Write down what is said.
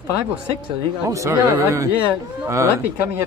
Five or six, I think. Oh, sorry. Yeah. Well, I've been coming here.